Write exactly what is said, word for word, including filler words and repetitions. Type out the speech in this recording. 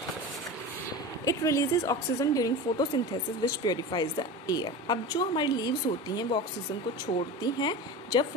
It releases oxygen during photosynthesis which purifies the air. अब जो हमारी लीव्स होती हैं वो ऑक्सीजन को छोड़ती हैं जब।